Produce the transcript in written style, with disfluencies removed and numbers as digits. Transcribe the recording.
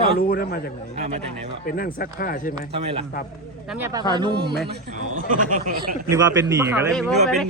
พ่อรู้นะมาจากไหน มาจากไหนวะ ไปนั่งซักผ้าใช่ไหม ทำไมล่ะ ตับ น้ำยาปลา ผ้านุ่มไหม อ๋อ หรือว่าเป็นหนีก็เลย นึกว่าเป็น